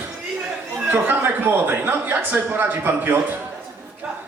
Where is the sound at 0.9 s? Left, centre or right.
Right.